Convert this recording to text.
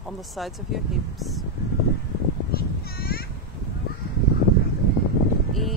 On the sides of your hips.